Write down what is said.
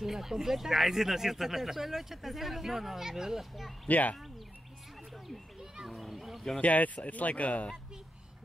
Una completa. Ay, sí, no es cierto. Échate al suelo, échate al suelo. No, no, me duele la espalda. Yeah. Yeah, it's like a.